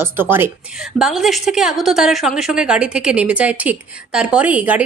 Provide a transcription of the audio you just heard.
করে। বাংলাদেশ থেকে আগত তারা সঙ্গে সঙ্গে গাড়ি থেকে নেমে যায়। ঠিক তারপরেই গাড়ির।